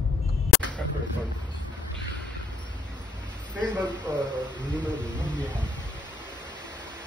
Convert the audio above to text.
हिंदीमध्ये.